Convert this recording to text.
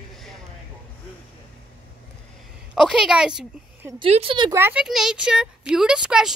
Okay, guys, due to the graphic nature, viewer discretion.